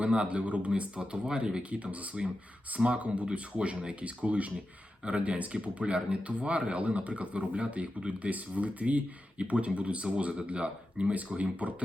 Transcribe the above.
Для виробництва товарів, які там за своїм смаком будуть схожі на якісь колишні радянські популярні товари, але, наприклад, виробляти їх будуть десь в Литві і потім будуть завозити для німецького імпортера.